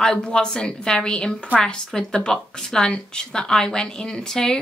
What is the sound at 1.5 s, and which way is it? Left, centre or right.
Speech, right.